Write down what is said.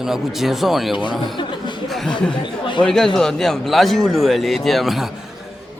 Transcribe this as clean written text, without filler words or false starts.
ကျွန်တော်အခုဂျင်ဆော့နေတယ်ပေါ့နော်။ Bodyguard ဆိုတော့တင်ဗလားရှိဖို့လိုရလေတင်မလား။